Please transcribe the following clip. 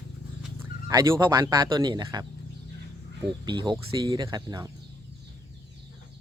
อายุผักหวานป่าต้นนี้นะครับ ปลูกปี64นะครับพี่น้อง